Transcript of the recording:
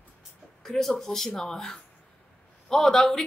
그래서 but이 나와요. 나 우리.